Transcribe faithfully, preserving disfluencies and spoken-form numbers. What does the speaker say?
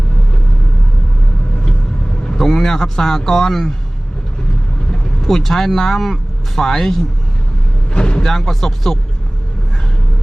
ตรงเนี้ยครับสหกรณ์ ผู้ใช้น้ำฝาย ยางประสบสุข